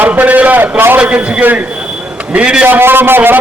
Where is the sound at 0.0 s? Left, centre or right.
Right.